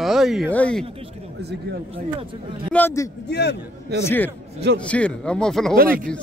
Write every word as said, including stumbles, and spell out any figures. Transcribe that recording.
اي اي هولندي، سير سير، اما في الهولندي.